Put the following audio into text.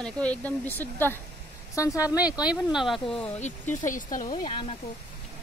भनेको एकदम विशुद्ध, संसारमै कहीँ पनि नभएको तीर्थस्थल हो यो आमाको।